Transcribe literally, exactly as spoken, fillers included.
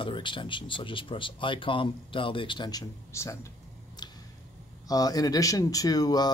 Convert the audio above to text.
Extension. So just press I COM, dial the extension, send. Uh, in addition to uh,